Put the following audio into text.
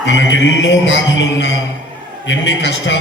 మనకెన్నో బాధలున్నా, ఎన్ని కష్టాలు.